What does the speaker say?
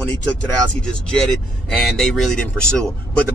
He took to the house, he just jetted, and they really didn't pursue him. But the